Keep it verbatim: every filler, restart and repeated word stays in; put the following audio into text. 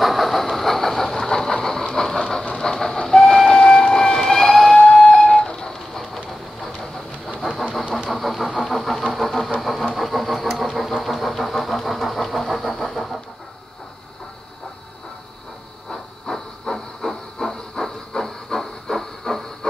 (no speech)